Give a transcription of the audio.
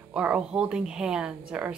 Or holding hands or